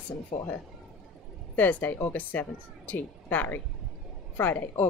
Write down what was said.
For her. Thursday, August 7th, T. Barry. Friday,